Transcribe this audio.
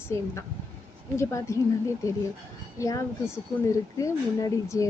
Same தான். இங்கே பார்த்தீங்கன்னாலே தெரியும், யாவுக்கு சுக்குன் இருக்குது, முன்னாடி ஜே.